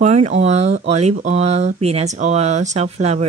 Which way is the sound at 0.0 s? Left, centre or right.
Right.